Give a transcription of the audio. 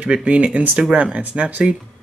Between Instagram and Snapseed.